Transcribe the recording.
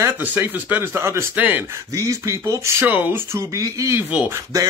The safest bet is to understand these people chose to be evil. They